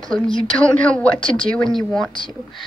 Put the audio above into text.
You don't know what to do when you want to.